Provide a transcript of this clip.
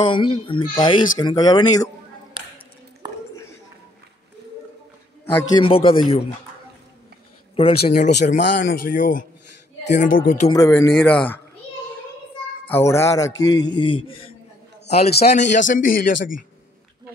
En mi país, que nunca había venido. Aquí en Boca de Yuma. Gloria al Señor, los hermanos, ellos tienen por costumbre venir a orar aquí. Y Alexani, y hacen vigilias aquí.